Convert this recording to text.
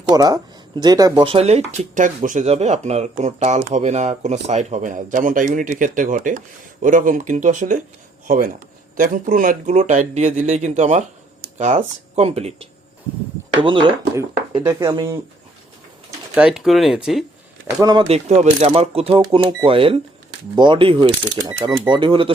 করা যে এটা বসাইলেই ঠিকঠাক বসে যাবে, আপনার কোনো টাল হবে না, কোনো সাইড হবে না, যেমনটা ইউনিটের ক্ষেত্রে ঘটে ওরকম কিন্তু আসলে হবে না। তো এখন পুরো নাটগুলো টাইট দিয়ে দিলেই কিন্তু আমার কাজ কমপ্লিট। তো বন্ধুরা, এটাকে আমি টাইট করে নিয়েছি। এখন আমার দেখতে হবে যে আমার কোথাও কোনো কয়েল বডি হয়েছে কিনা, কারণ বডি হলে তো